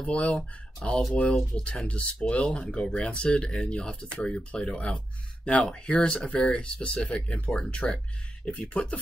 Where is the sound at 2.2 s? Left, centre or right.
Left.